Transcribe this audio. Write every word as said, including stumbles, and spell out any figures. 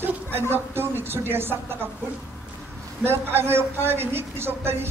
Аннертуумик сулиассартақарпут меэққангайоққавимик писортани.